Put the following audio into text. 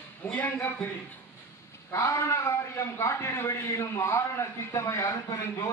முயங்க பெரிய காரண காரியம் காட்டிடு வெளியினும் ஆரண சித்தவை அருட்பெருஞ்சோ.